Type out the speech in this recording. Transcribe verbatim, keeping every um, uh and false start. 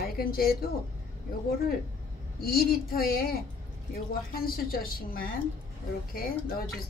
맑은 재도 요거를 이 리터에 요거 한 수저씩만 이렇게 넣어주세요.